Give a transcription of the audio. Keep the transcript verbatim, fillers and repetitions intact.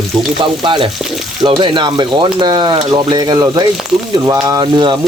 ถูกปุ๊บป้าปุ๊บป้าเลย เราใส่น้ำไปก่อนนะรอบแรกกันเราใส่ตุ้นจนว่าเนื้อหมู